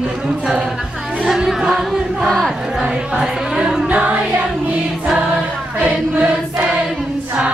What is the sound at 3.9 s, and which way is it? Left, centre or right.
Music, right.